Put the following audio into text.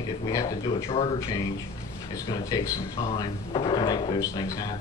If we have to do a charter change, it's gonna take some time to make those things happen.